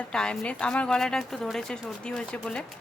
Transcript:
Timeless. আমার গলাটা একটু ধরেছে, সর্দি হয়েছে বলে।